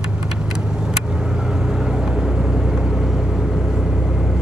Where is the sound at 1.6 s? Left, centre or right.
Centre.